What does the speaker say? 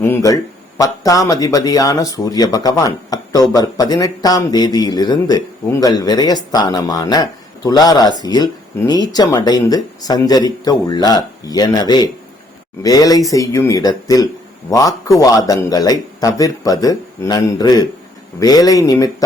உங்கள் 10ஆம் அதிபதியான சூரிய பகவான் அக்டோபர் 18ஆம் தேதியிலிருந்து உங்கள் விரயஸ்தானமான துலா ராசியில் நீச்சமடைந்து சஞ்சரிக்க உள்ளார். எனவே வேலை செய்யும் இடத்தில் வாக்குவாதங்களை தவிர்ப்பது நன்று. வேலை நிமித்த.